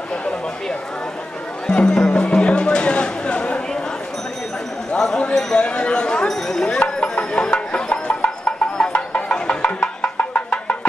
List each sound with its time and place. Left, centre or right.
1.7 s music: centre
4.9 s a sound: centre
9.3 s music: left